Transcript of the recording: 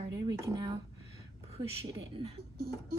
We can now push it in.